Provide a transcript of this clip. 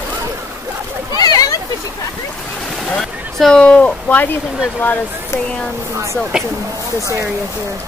Hey, I like fishy crackers. So why do you think there's a lot of sands and silts in this area here?